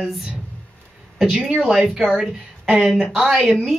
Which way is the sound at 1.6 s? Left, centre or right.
Centre.